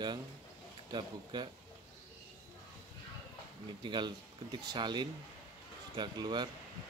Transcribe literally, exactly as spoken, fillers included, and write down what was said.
Kita buka. Ini tinggal ketik salin, sudah keluar.